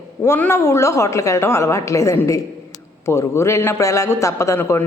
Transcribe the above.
ఉన్న ఊళ్ళో హోటల్కి వెళ్ళడం అలవాట్లేదండి. పొరుగురు వెళ్ళినప్పుడు ఎలాగూ తప్పదనుకోండి.